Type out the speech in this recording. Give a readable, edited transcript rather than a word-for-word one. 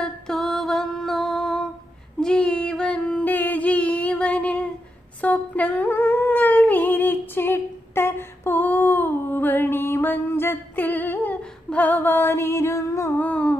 വന്നു. ജീവന്റെ ജീവനിൽ സ്വപ്നങ്ങൾ വിരിച്ചിട്ട് പൂവണി മഞ്ചത്തിൽ ഭവാനിരുന്നു.